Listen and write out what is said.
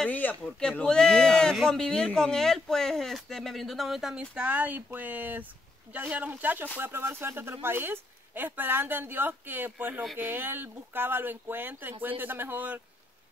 Que pude convivir con él, pues me brindó una bonita amistad y pues ya dije a los muchachos, fui a probar suerte a otro país, esperando en Dios que pues lo que él buscaba lo encuentre una mejor.